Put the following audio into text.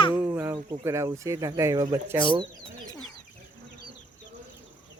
આવું કુકરાવું છે, નાના એવા બચ્ચાઓ.